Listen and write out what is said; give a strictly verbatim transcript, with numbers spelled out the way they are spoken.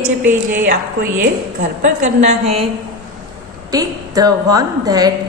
नीचे पेज है, आपको ये घर पर करना है। Tick the one that.